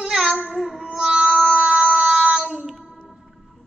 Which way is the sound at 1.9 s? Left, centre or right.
Centre.